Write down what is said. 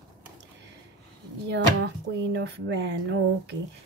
Yeah, Queen of Wands. Okay.